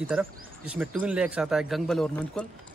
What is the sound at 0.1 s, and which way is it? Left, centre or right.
A man's voice, centre.